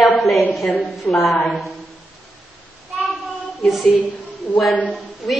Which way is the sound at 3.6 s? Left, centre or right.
Centre.